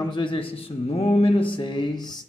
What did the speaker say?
Vamos ao exercício número 6.